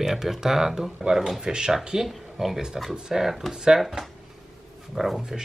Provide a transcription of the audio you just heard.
Bem apertado. Agora vamos fechar aqui. Vamos ver se tá tudo certo, tudo certo. Agora vamos fechar.